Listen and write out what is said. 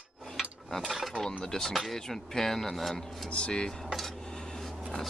That's pulling the disengagement pin, and then you can see as